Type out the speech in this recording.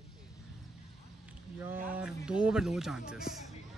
यार, दो में दो चांसेस।